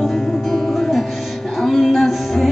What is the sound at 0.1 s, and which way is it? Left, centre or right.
Music, centre.